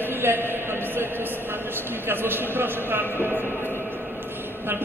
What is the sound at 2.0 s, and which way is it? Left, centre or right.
Speech, right.